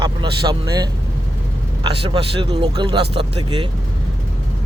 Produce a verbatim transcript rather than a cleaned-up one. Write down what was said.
আপনার সামনে আশেপাশের লোকাল রাস্তার থেকে।